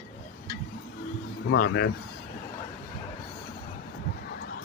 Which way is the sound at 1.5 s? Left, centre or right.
Left.